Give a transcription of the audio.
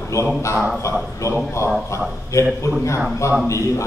หลวงตาข่อย หลวงพ่อข่อย เฮ็ดคุณงามความดีหล